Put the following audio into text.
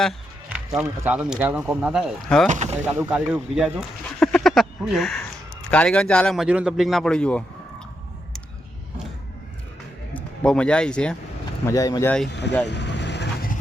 ચા તો મેઘા વગર કોમ ના થાય. હા. એકાદું કારીગર ઊભી જાય તો શું એવું? કારીગર ચાલે, મજૂરોને તકલીફ ના પડી. જુઓ, બહુ મજા આવી છે, મજા આવી, મજા આવી. મજા આવી.